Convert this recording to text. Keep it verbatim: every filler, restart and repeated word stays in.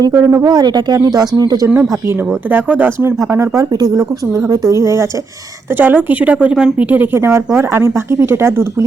করে নেবো আর এটাকে আমি দশ মিনিটের জন্য ভাপিয়ে নেবো। তো দেখো, দশ মিনিট ভাপানোর পর পিঠেগুলো খুব সুন্দরভাবে তৈরি হয়ে গেছে। তো চলো, কিছুটা পরিমাণ পিঠে রেখে দেওয়ার পর আমি বাকি পিঠেটা দুধ পুলি।